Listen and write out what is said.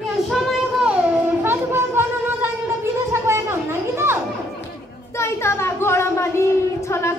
समयको सदुपयोग गर्न नजानेर विदेश गएका हुन् कि त? तै त बा गरममा नि छला।